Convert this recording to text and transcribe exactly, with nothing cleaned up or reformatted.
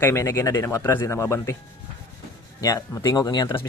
Kay may nagina di na mo atras, di na mo abante. Nya, motingog ang iyang transmission.